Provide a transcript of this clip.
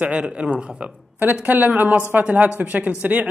المنخفض. فنتكلم عن مواصفات الهاتف بشكل سريع.